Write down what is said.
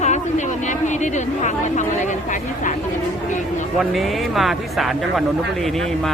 คะซึ่งในวันนี้พี่ได้เดินทางมาทำอะไรกันคะที่ศาลจังหวัดนนทบุรีคะ วันนี้มาที่ศาลจังหวัดนนทบุรีนี่มา